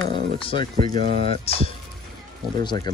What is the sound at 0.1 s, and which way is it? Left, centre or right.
Speech, centre.